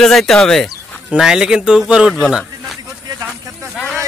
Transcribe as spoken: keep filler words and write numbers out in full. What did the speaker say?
যাইতে হবে, নাইলে কিন্তু উপরে উঠবো না।